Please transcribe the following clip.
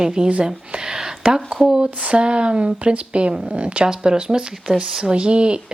Візи. Так, це, в принципі, час переосмислити свої.